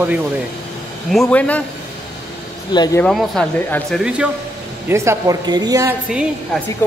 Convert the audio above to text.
Código de muy buena, la llevamos al servicio. Y esta porquería, sí, así como.